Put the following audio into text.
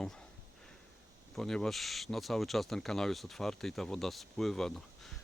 Ponieważ no, cały czas ten kanał jest otwarty i ta woda spływa. No.